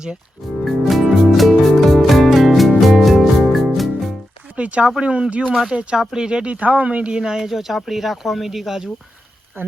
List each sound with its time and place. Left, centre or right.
0.6 s music: centre
4.5 s speech: right
6.0 s speech: centre
6.2 s speech: right
7.2 s speech: centre
9.6 s speech: right